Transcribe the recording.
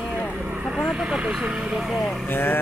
魚とかと一緒に入れて。